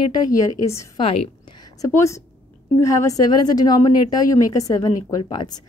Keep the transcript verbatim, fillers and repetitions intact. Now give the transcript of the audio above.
Here is five. Suppose you have a seven as a denominator, you make a seven equal parts.